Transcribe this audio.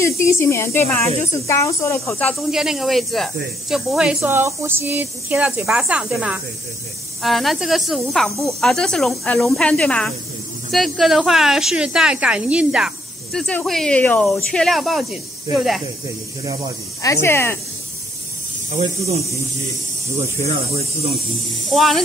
是定型棉对吗？对。就是刚刚说的口罩中间那个位置，对，就不会说呼吸贴到嘴巴上，对吗？对对对。那这个是无纺布啊，这个是龙喷对吗？对对。这个的话是带感应的，这会有缺料报警，对不对？对对，有缺料报警。而且它会自动停机，如果缺料，它会自动停机。哇，那。